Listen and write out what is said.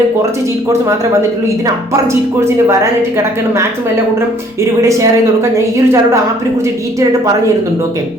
കുറച്ച് cheat codes മാത്രമേ വന്നിട്ടുള്ളൂ. ഇതിനപ്പുറം ചീറ്റ് കോഡ്സിന് വരാനായിട്ട് കിടക്കണം. മാക്സിമം എല്ലാ കൂട്ടരും ഈ ഒരു വീഡിയോ ഷെയർ ചെയ്ത് കൊടുക്കാം. ഞാൻ ഈ ഒരു ചാനലോട് ആപ്പിനെ കുറിച്ച് ഡീറ്റെയിൽ ആയിട്ട് പറഞ്ഞു തരുന്നുണ്ട്. ഓക്കെ.